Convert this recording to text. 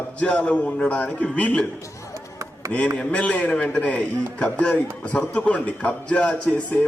కబ్జాలు ఉండడానికి వీల్లేదు. నేను ఎమ్మెల్యే అయిన వెంటనే ఈ కబ్జా సర్దుకోండి, కబ్జా చేసే.